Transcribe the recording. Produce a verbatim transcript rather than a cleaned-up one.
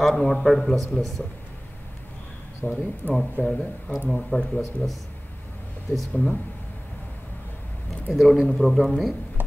Or Notepad plus plus, sorry, Notepad or Notepad plus plus తీసుకున్నా. ఇందులో నేను ప్రోగ్రామ్ని.